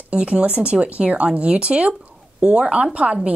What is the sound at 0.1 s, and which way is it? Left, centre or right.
A woman's voice, right.